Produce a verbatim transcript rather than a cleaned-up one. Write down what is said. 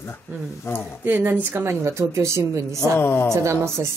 うん。で、何日か前にほら東京新聞にさ、さだまさし。